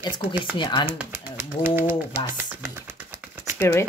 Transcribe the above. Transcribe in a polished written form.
Jetzt gucke ich es mir an, wo, was, wie. Spirit.